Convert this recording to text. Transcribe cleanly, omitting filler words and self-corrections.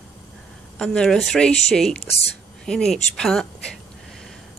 And there are 3 sheets in each pack.